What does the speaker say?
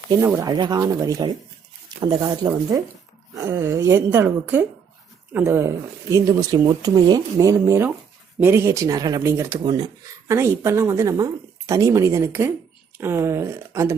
என்ன ஒரு அழகான வரிகள். அந்த காலத்தில் வந்து எந்த அளவுக்கு அந்த இந்து முஸ்லீம் ஒற்றுமையை மேலும் மேலும் மெருகேற்றினார்கள் அப்படிங்கிறதுக்கு ஒன்று. ஆனால் இப்போல்லாம் வந்து நம்ம தனி மனிதனுக்கு அந்த.